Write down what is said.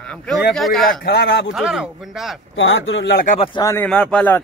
ये पूरी रात खड़ा रहा बुट्टू जी। बिंदास। तो हाँ, तो लड़का बच्चा नहीं हमारे पास।